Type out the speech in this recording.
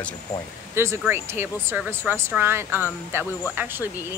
Point. There's a great table service restaurant that we will actually be eating.